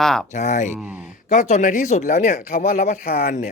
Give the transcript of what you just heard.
าพ ใช่ ก็จนในที่สุดแล้วเนี่ยคำว่ารับประทานเนี่ย